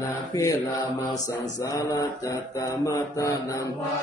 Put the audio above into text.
Ñāṇābhirāmaṃ saṃsāracakkamatthaṇaṃ